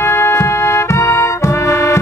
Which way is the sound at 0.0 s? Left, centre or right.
Left.